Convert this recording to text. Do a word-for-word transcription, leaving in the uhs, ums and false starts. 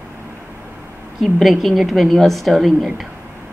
Keep breaking it when you are stirring it.